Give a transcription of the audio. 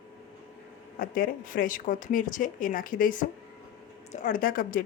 અત્યારે ફ્રેશ કોથમીર છે એ નાખી દઈશું. તો અડધા કપ.